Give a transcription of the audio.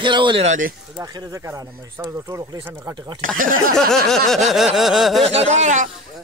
اخره ولې رالې؟ دا اخره ځکه رالم چې ستاسو د ټولو خولې سمې غټې غټې. ټیکهداره.